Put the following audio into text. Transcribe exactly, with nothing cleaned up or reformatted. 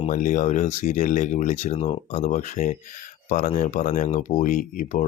മല്ലിക ഒരു സീരിയലിലേക്ക് വിളിച്ചിരുന്നു. അത് പക്ഷേ പറഞ്ഞ് പറഞ്ഞങ്ങ് പോയി. ഇപ്പോൾ.